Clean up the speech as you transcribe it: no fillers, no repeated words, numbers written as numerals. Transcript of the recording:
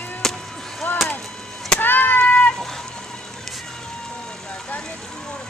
2, 1. Time! Oh my god, that makes me want to.